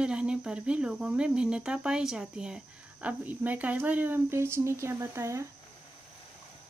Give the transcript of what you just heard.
रहने पर भी लोगों में भिन्नता पाई जाती है। अब मैकाइवर एवं पेज ने क्या बताया?